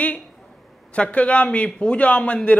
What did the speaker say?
చక్కగా మీ పూజా మందిరం.